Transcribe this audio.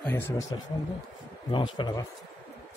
Allá se ve hasta el fondo. Vamos para abajo.